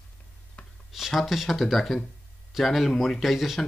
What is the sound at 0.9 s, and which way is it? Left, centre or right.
Speech, centre.